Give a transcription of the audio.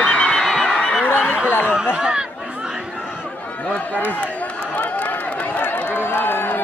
पूरा नहीं खिला लो। बहुत।